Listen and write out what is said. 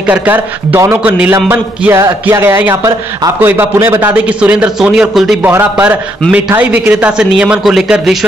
कर दोनों को निलंबन किया गया है। यहां पर आपको एक बार पुनः बता दें कि सुरेंद्र सोनी और कुलदीप बोहरा पर मिठाई विक्रेता से नियमन को लेकर रिश्वत।